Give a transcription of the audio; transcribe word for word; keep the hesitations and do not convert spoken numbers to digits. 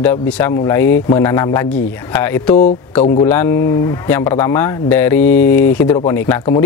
Sudah bisa mulai menanam lagi. Uh, itu keunggulan yang pertama dari hidroponik. Nah, kemudian